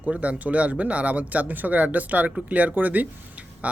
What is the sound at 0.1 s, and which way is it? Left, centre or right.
Speech, right.